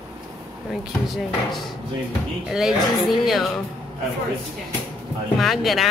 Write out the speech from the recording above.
Aqui, gente. 220? LEDzinho, ó. Uma graça.